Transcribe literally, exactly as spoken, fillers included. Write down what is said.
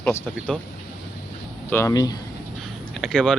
প্রস্তাবিত। তো আমি একেবারে।